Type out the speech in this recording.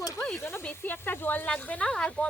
করবো, এই জন্য বেশি একটা জল লাগবে না। আর